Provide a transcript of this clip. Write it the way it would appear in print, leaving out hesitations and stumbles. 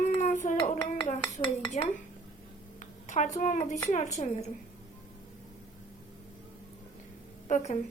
Bundan sonra oranını da söyleyeceğim. Tartım olmadığı için ölçemiyorum. Bakın.